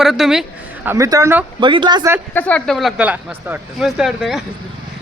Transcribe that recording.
परत तुम्ही मित्रांनो बघितलं असेल. कसं वाटतं ब्लॉग तुला? मस्त वाटतं. मस्त वाटतं का?